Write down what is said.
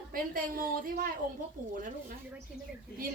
เป็นแตงโมที่ไหว้องค์พ่อปู่นะลูกนะ หรือว่ากินไม่เป็น กิน